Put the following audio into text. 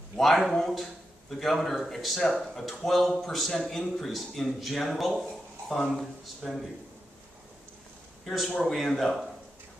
Why won't the governor accept a 12% increase in general fund spending? Here's where we end up.